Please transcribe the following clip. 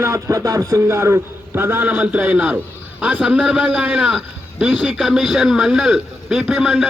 ప్రతాప్ సింగ్ గారు ప్రధానమంత్రి అయినారు. ఆ సందర్భంగా ఆయన BC commission mandal, BP mandal.